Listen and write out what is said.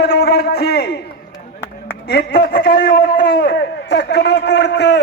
दोघांची इथंच काही होत, चकमक उडते.